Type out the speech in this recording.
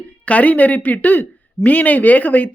கரி நெருப்பிட்டு மீனை வேக வைத்து.